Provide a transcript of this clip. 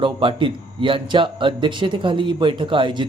पाटील यांच्या अध्यक्षतेखाली ही बैठक आयोजित.